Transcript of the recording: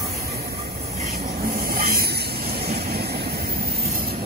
(no speech)